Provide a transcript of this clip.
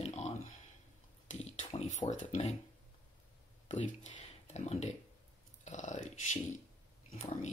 On the 24th of May, I believe, that Monday, she informed me.